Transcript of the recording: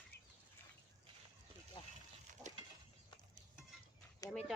เดี๋ยวแม่จ